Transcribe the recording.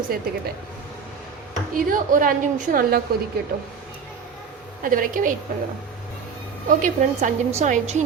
சேர்த்துக்கிட்டேன். இது ஒரு 5 நிமிஷம் நல்லா கொதிக்கட்டும். அது வரைக்கும் வெயிட் பண்ணலாம். ஓகே ஃப்ரெண்ட்ஸ், 5 நிமிஷம் ஆயிடுச்சு.